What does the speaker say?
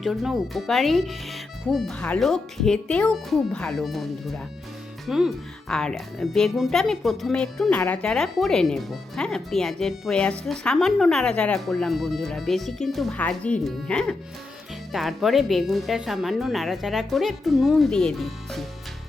জন্য উপকারী, খুব ভালো, খেতেও খুব ভালো বন্ধুরা। আর বেগুনটা আমি প্রথমে একটু নাড়াচাড়া করে নেব। হ্যাঁ, পেঁয়াজটা সামান্য নাড়াচাড়া করলাম বন্ধুরা, বেশি কিন্তু ভাজিনি। হ্যাঁ, তারপরে বেগুনটা সামান্য নাড়াচাড়া করে একটু নুন দিয়ে দিচ্ছি।